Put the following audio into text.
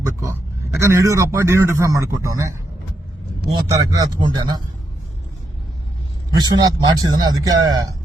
ಬೇಕು. ಯಾಕಂದ್ರೆ ಯಡಿಯೂರಪ್ಪ ಡಿನೋಟಿಫೈ ಮಾಡಿಕೊಟ್ಟವನೆ 36 ಎಕರೆ 10 ಗುಂಟೆನ. ವಿಶ್ವನಾಥ್ ಮಾಡಿಸಿದಾನೆ, ಅದಕ್ಕೆ.